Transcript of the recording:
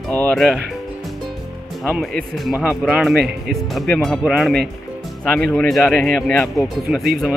और हम इस महापुराण में, इस भव्य महापुराण में शामिल होने जा रहे हैं। अपने आप को खुशनसीब समझ।